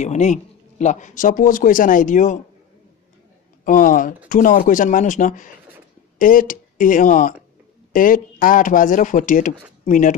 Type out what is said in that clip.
हो नि। ल, सपोज क्वेसन आइदियो, 2 नम्बर क्वेसन मान्नुहोस् न, 8 8 बाजेर 48 मिनट।